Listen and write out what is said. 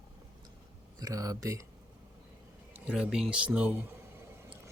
Grabe. Grabe yung snow.